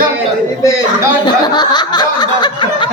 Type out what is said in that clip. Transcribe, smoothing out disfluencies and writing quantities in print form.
Done, done.